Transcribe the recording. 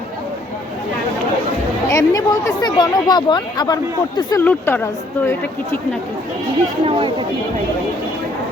এমনি বলতেছে গণভবন, আবার করতেছে লুটতরাজ, তো এটা কি ঠিক নাকি? জিনিস নেওয়া এটা কি ভাই?